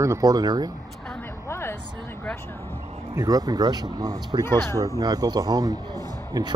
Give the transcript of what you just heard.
In the Portland area? It was. It was in Gresham. You grew up in Gresham. Wow, it's pretty close to it. You know, I built a home in